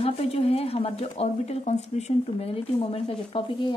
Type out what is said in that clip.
यहाँ पे जो है हमारा जो orbital contribution to magnetic moment का जो टॉपिक है।